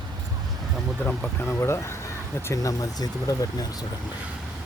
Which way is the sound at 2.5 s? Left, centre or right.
Left.